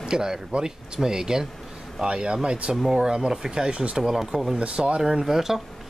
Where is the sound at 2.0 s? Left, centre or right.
Right; by 4.5 s centre.